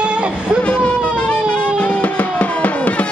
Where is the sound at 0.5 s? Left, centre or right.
Left.